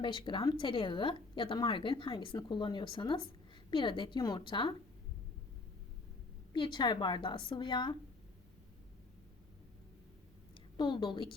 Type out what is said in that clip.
5 gram tereyağı ya da margarin, hangisini kullanıyorsanız, 1 adet yumurta, 1 çay bardağı sıvı yağ, dolu dolu 2.